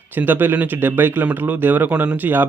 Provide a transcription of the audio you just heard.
చింతపల్లి నుంచి 70 కిలోమీటర్లు, దేవరకొండ నుంచి 50.